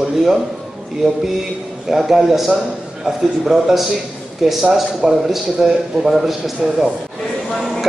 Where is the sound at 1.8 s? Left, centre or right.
Centre.